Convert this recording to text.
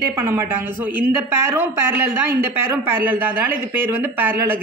பண்ண மாட்டாங்க. ஸோ இந்த பேரும் பேரலல் தான், இந்த பேரும் பேரலல் தான். அதனால் இது பேர் வந்து பேரலல்.